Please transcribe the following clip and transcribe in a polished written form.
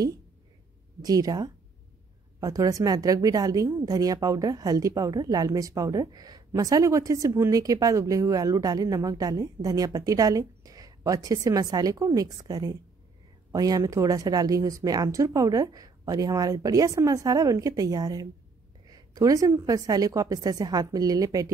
जीरा और थोड़ा सा मैं अदरक भी डाल रही हूँ, धनिया पाउडर, हल्दी पाउडर, लाल मिर्च पाउडर। मसाले को अच्छे से भूनने के बाद उबले हुए आलू डालें, नमक डालें, धनिया पत्ती डालें और अच्छे से मसाले को मिक्स करें। और यहाँ मैं थोड़ा सा डाल रही हूँ इसमें आमचूर पाउडर और ये हमारा बढ़िया सा मसाला बनके तैयार है। थोड़े से मसाले को आप इस तरह से हाथ में ले लें, पैटी।